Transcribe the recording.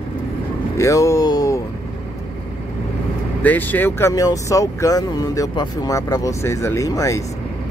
Eu deixei o caminhão só o cano, não deu pra filmar pra vocês ali, mas